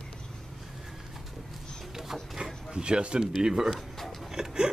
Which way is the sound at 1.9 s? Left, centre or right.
Centre.